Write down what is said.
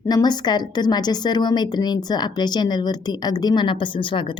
नमस्कार, तर माझ्या सर्व मैत्रिणींचं आपल्या चॅनलवरती अगदी मनापासून स्वागत.